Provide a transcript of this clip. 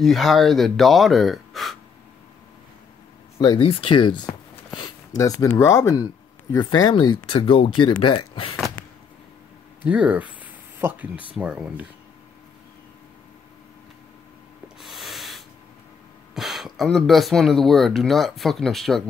You hire their daughter, like these kids that's been robbing your family to go get it back. You're a fucking smart one, dude. I'm the best one in the world. Do not fucking obstruct.